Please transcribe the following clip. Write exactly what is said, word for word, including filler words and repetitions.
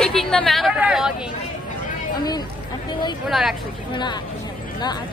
Kicking them out of the vlogging. I mean, I feel like we're not actually kicking. We're not. Not.